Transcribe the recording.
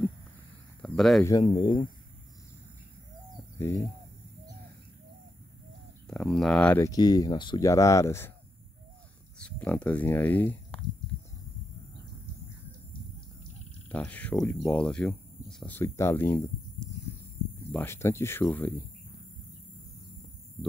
Tá brejando mesmo. Aí. Estamos na área aqui, na Sul de Araras. As plantazinhas aí. Tá show de bola, viu? Esse açude tá lindo. Bastante chuva aí.